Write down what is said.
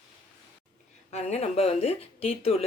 பாருங்க, நம்ம வந்து டீ தூள்.